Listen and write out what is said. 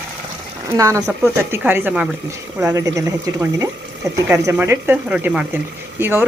ನಾನು ಸ್ವಲ್ಪ ತತ್ತಿ ಖಾರಿಜ ಮಾಡಿಬಿಡ್ತೀನಿ ರೀ. ಉಳ್ಳಾಗಡ್ಡೆದೆಲ್ಲ ಹೆಚ್ಚಿಟ್ಕೊಂಡಿನಿ, ತತ್ತಿ ಖಾರಿಜ ಮಾಡಿಟ್ಟು ರೊಟ್ಟಿ ಮಾಡ್ತೀನಿ. ಈಗ ಅವರು.